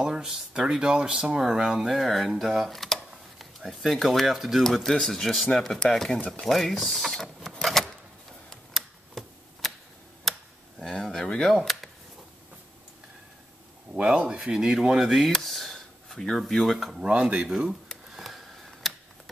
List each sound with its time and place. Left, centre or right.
0.0 s speech: centre
6.4 s a sound: centre
8.5 s tick: centre
10.8 s speech: centre
11.5 s speech: centre
13.9 s speech: centre
17.0 s speech: centre
17.5 s speech: centre
18.1 s a sound: centre